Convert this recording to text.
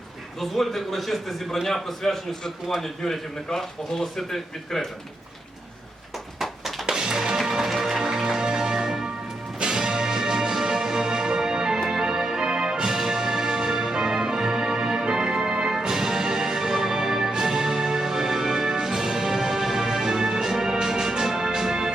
Дозвольте урочисте зібрання, присвячене святкуванню Дню рятівника, оголосити відкритим.